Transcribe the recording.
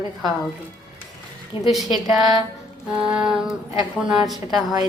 খাওয়া হতো। কিন্তু সেটা এখন আর সেটা হয়।